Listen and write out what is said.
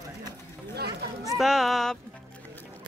Stop.